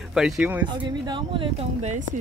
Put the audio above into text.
Partimos? Alguém me dá um moletom desse?